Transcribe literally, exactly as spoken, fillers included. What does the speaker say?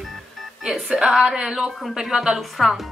Are loc în perioada lui Franco.